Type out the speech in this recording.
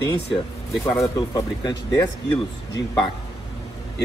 Potência declarada pelo fabricante 10 kg de impacto.